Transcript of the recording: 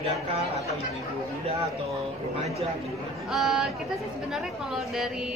Kah, atau ibu-ibu muda atau remaja atau gimana? Kita sih sebenarnya kalau dari